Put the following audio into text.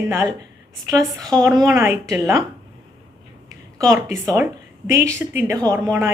എന്നാൽ stress ഹോർമോണായിട്ടുള്ള cortisol, ദേഷ്യത്തിൻ്റെ ഹോർമോണായ.